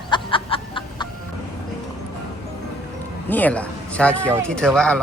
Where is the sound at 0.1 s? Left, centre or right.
Centre.